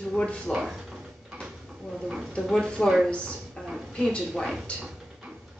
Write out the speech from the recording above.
Wood floor. Well, the wood floor is painted white.